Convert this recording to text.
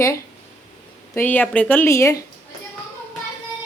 તો એ આપણે કરી લઈએ.